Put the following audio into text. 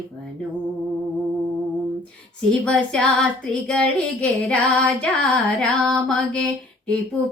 ಶಿವಶಾಸ್ತ್ರಿಗಳಿಗೆ Raja ರಾಮಗೆ Tipu.